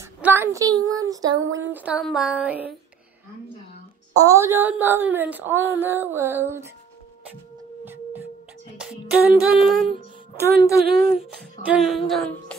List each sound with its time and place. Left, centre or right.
0.0 s female singing: centre
1.7 s music: centre
4.1 s speech: centre
7.8 s a sound: centre
8.7 s music: centre
10.6 s speech: centre
11.6 s music: centre